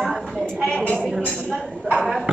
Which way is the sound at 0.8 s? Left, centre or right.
Centre.